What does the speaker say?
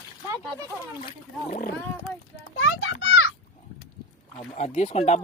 అది తీసుకుని డబ్బా.